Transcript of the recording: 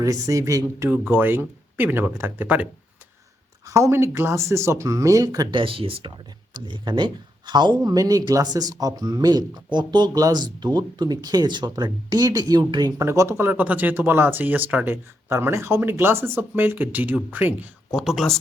Receiving, to going, বিভিন্নভাবে থাকতে পারে। How many glasses of milk dash yesterday? তাহলে এখানে how many glasses of milk, কত গ্লাস দুধ তুমি খেয়েছো? তাহলে did you drink, মানে গতকালের কথা যেহেতু বলা আছে ইয়েস্টারডে, তার মানে how many glasses of milk did you drink, কত গ্লাস।